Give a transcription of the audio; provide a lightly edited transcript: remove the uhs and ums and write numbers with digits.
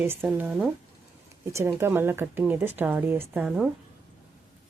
చేస్తున్నాను. ఇచ్చినాక మళ్ళీ కట్టింగ్ అయితే స్టార్ట్ చేస్తాను.